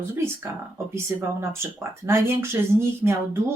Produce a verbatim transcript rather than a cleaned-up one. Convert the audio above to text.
Z bliska opisywał na przykład. Największy z nich miał długie